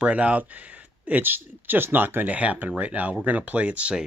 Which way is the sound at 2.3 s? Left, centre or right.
Right.